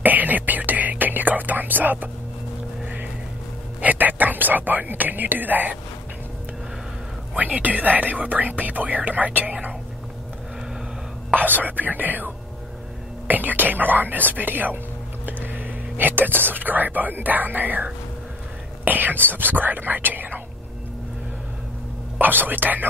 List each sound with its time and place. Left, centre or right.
0.0 s whispering: right
3.8 s speech: right
7.3 s speech: right
11.3 s speech: right
13.3 s speech: right
18.9 s speech: right
22.2 s speech: right